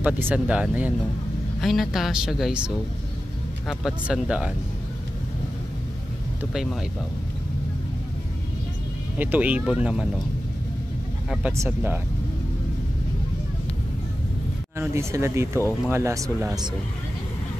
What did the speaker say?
400. Ayan, no. Ay, Natasha, guys, oh. 400. Ito pa yung mga iba, oh. Ito Avon naman, oh. 400. Ano din sila dito, oh, mga laso-laso.